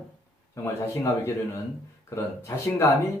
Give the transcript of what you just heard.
정말 자신감을 기르는 그런 자신감이.